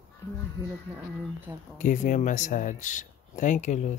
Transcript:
Hilot na ang Chak. Give me a massage. Thank you, Lucy.